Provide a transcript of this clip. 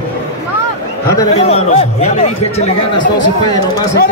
Ándale, mi hermano. Ya le dije, échale ganas, todo se puede, nomás hay que